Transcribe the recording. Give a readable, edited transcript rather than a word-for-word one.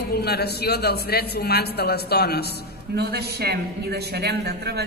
Vulneració dels drets humans de les dones. No deixem ni deixarem de treballar.